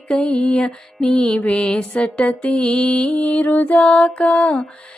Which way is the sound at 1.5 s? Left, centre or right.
Left.